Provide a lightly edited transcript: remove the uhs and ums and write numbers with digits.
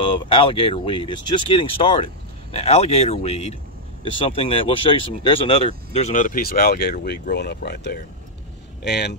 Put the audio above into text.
Of alligator weed. It's just getting started. Now, alligator weed is something that we'll show you some. There's another piece of alligator weed growing up right there. And